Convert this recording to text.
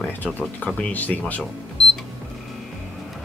ね、ちょっと確認していきましょう。